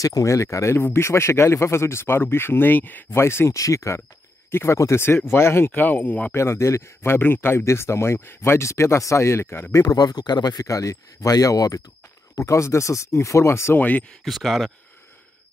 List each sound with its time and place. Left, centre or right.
0.0 s speech: left
5.7 s speech: left
6.3 s speech: left
9.9 s speech: left
10.7 s speech: left
13.7 s speech: centre
14.2 s speech: centre